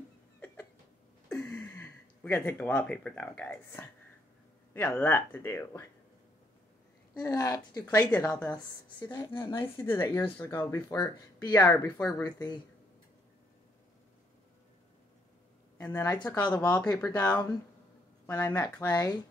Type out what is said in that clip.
We gotta take the wallpaper down, guys. We got a lot to do. A lot to do. Clay did all this. See that? Isn't that nice? He did that years ago before BR, before Ruthie. And then I took all the wallpaper down when I met Clay.